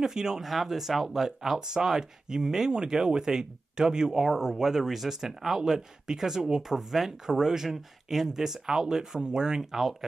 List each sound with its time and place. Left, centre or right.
0.0 s speech: centre
0.5 s speech: centre
6.9 s speech: centre
7.2 s speech: centre
9.6 s speech: centre